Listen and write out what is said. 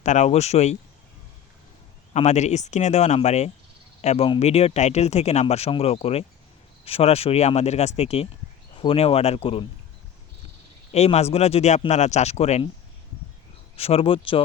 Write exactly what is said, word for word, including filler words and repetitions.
তারা অবশ্যই আমাদের স্ক্রিনে দেওয়া নাম্বারে এবং ভিডিও টাইটেল থেকে নাম্বার সংগ্রহ করে সরাসরি আমাদের কাছ থেকে ফোনে অর্ডার করুন। এই মাছগুলো যদি আপনারা চাষ করেন, সর্বোচ্চ।